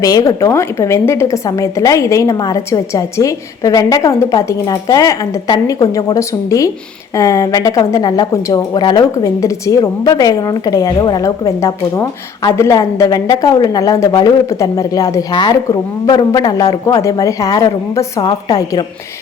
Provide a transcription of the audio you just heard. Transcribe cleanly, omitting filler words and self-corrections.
வேகட்டும். இப்போ வெந்துட்டு இருக்க சமயத்தில் இதையும் நம்ம அரைச்சி வச்சாச்சு. இப்போ வெண்டைக்காய் வந்து பார்த்திங்கனாக்க அந்த தண்ணி கொஞ்சம் கூட சுண்டி வெண்டைக்காய் வந்து நல்லா கொஞ்சம் ஓரளவுக்கு வெந்துருச்சு. ரொம்ப வேகணும்னு கிடையாது, ஓரளவுக்கு வெந்தால் போதும். அதில் அந்த வெண்டைக்காவில் நல்லா அந்த வழுவழுப்பு தன்மை இருக்குல்ல, அது ஹேருக்கு ரொம்ப ரொம்ப நல்லாயிருக்கும். அதே மாதிரி ஹேரை ரொம்ப சாஃப்ட் ஆக்கிரும்.